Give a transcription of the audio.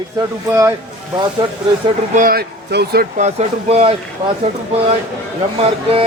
61 रुपये, 62, 63 रुपये, 64, 65 रुपये, 65 रुपये, एम मार्क.